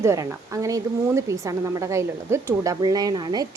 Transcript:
ഇതൊരെണ്ണം. അങ്ങനെ ഇത് 3 പീസാണ് നമ്മുടെ കയ്യിലുള്ളത്. 299 ആണ്.